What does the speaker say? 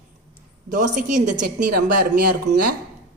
தோசைக்கு இந்த சட்னி ரொம்ப அருமையாக இருக்குங்க.